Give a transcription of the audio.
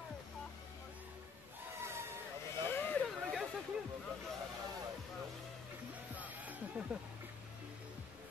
Oh, don't let go so cute.